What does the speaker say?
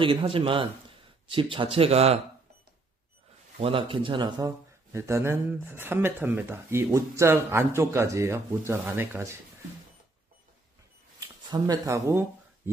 이긴 하지만 집 자체가 워낙 괜찮아서 일단은 3m입니다. 이 옷장 안쪽까지예요. 옷장 안에까지. 3m고.